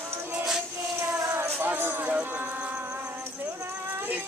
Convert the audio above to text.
5 रुपया।